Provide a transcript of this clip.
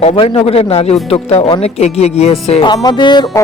অভয়নগরের নারী উদ্যোক্তা অনেক এগিয়ে গিয়েছে। আমাদের।